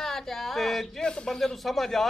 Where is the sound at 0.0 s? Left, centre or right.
Centre.